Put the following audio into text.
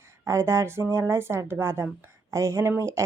আর দারচিনি এলাচ আর বাদাম। আর এখানে মুই।